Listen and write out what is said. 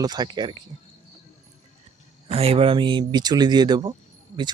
থাকে আর কি। এবার আমি বিচুলি দিয়ে দেবো।